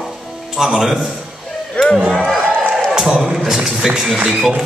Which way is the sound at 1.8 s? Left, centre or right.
Left.